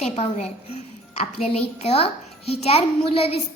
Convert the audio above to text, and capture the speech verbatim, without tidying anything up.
पाहूयात. आपल्याला इथं हे चार मुलं दिसत.